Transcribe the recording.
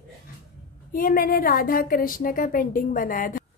ये मैंने राधा कृष्ण का पेंटिंग बनाया था।